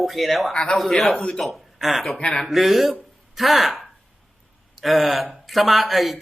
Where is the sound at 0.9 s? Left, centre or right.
Centre.